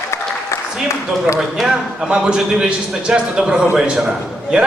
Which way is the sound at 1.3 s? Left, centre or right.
Centre.